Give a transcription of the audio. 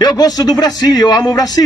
Eu gosto do Brasil, eu amo o Brasil.